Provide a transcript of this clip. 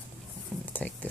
I'm going to take this.